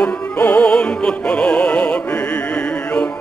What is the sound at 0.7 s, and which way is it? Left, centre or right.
Music, centre.